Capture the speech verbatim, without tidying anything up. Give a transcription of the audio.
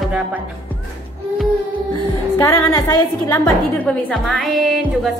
Dapat. Sekarang anak saya sikit lambat tidur pemirsa, main juga.